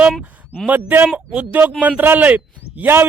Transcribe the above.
मध्यम उद्योग मंत्रालय या.